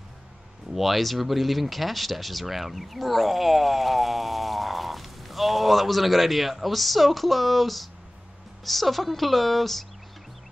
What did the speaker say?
Why is everybody leaving cash stashes around? Oh, that wasn't a good idea. I was so close. So fucking close.